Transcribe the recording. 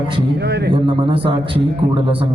ಎನ್ನ ಮನಸಾಕ್ಷಿ ಕೂಡಲ.